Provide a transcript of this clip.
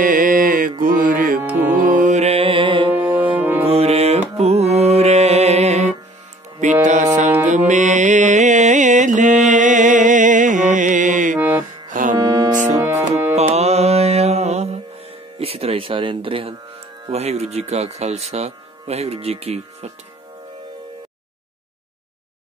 گر پورے، گر پورے پتا سنگ میلے، ہم سکھ پایا۔ اسے طرح ہی سارے انترے ہن۔ واہگرو جی کا خالصہ، واہگرو جی کی فتح۔